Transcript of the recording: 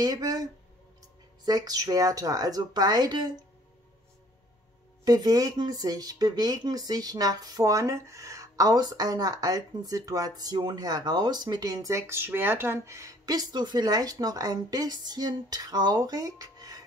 Stäbe, sechs Schwerter, also beide bewegen sich nach vorne aus einer alten Situation heraus. Mit den sechs Schwertern bist du vielleicht noch ein bisschen traurig.